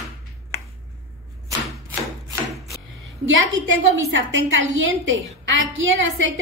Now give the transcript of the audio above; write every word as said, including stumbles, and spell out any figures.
Ya aquí tengo mi sartén caliente. Aquí el aceite.